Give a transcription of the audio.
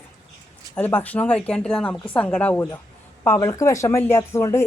അത് ഭക്ഷണം കഴിക്കാണ്ടിരുന്നാൽ നമുക്ക് സങ്കടമാവുമല്ലോ. അപ്പോൾ അവൾക്ക് വിഷമമില്ലാത്തത് കൊണ്ട്.